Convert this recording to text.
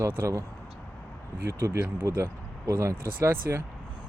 Завтра в Ютубі буде онлайн-трансляція.